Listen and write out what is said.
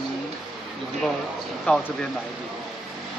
能够到这边来领。